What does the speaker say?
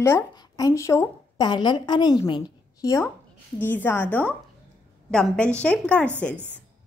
And show parallel arrangement. Here these are the dumbbell shaped guard cells.